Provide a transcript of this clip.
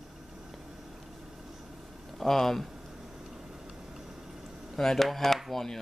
And I don't have one,